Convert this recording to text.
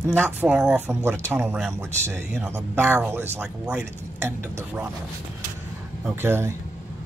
Not far off from what a tunnel ram would see. You know, the barrel is like right at the end of the runner. Okay.